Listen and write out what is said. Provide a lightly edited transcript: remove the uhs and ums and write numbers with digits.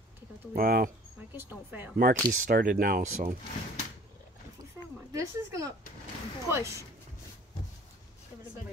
Take out the wheel. Wow. Marcus, don't fail. Marky's started now, so. If you fail, Marcus. This is gonna push. Give it a good.